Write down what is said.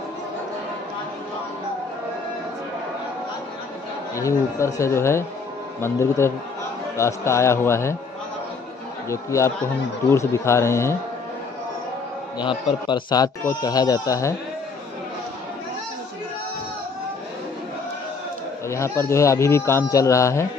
यही ऊपर से जो है मंदिर की तरफ रास्ता आया हुआ है, जो कि आपको हम दूर से दिखा रहे हैं। यहाँ पर प्रसाद को चढ़ाया जाता है और यहाँ पर जो है अभी भी काम चल रहा है।